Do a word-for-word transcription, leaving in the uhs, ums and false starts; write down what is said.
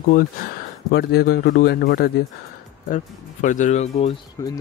Goals, what they are going to do and what are their further goals in.